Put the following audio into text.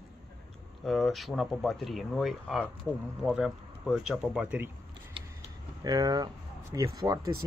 Și una pe baterie. Noi acum o aveam pe cea pe baterie. E foarte simplu.